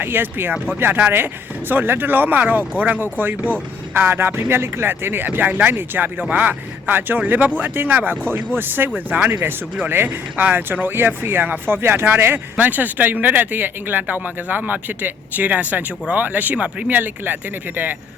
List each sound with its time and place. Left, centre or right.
0.0 s speech: right